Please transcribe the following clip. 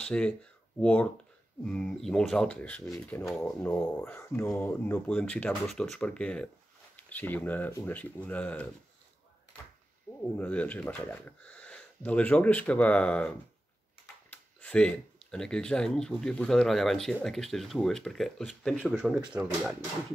C. Ward i molts altres, vull dir que no podem citar-los tots perquè seria una doncs massa llarga. De les obres que va fer en aquells anys, voldria posar de rellevància aquestes dues perquè les penso que són extraordinàries.